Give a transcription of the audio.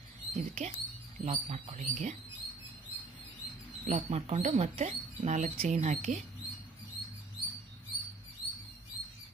ಇದಕ್ಕೆ ಲಾಕ್ ಮಾಡ್ಕೊಳ್ಳಿ. ಹೀಗೆ ಲಾಕ್ ಮಾಡಿಕೊಂಡು ಮತ್ತೆ 4 ಚೈನ್ ಹಾಕಿ.